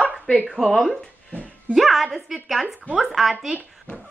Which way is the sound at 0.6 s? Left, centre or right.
Centre.